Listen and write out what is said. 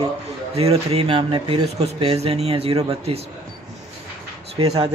03 में हमने फिर उसको स्पेस देनी है, 032 स्पेस आ।